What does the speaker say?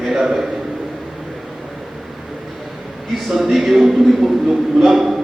घ्यायला पाहिजे. ही संधी घेऊन तुम्ही मुलां.